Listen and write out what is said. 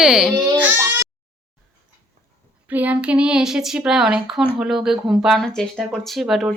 প্রিয়ানকে নিয়ে এসেছি, প্রায় অনেকক্ষণ হলো ওকে ঘুম পাড়ানোর চেষ্টা করছি, বাট ওর